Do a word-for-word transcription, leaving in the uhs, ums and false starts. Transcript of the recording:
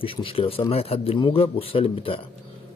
مفيش مشكلة، بس اهم حاجة تحدد الموجب والسالب بتاعك.